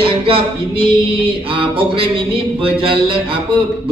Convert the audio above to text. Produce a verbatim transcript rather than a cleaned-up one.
Anggap ini uh, program ini berjalan apa.